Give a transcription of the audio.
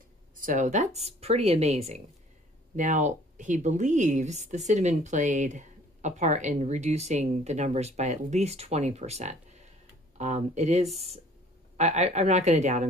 So that's pretty amazing. Now, he believes the cinnamon played a part in reducing the numbers by at least 20%. It is, I'm not going to doubt him.